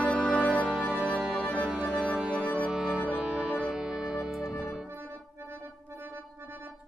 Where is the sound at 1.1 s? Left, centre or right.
Centre.